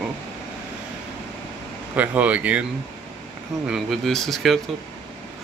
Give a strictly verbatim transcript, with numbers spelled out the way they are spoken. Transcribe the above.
Like, hello again. I don't know what this is kept up.